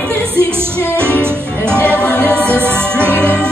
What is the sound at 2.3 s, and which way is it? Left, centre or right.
Music, right.